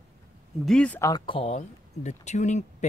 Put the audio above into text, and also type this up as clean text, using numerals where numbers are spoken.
These are called the tuning